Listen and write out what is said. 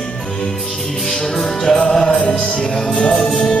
其实在想。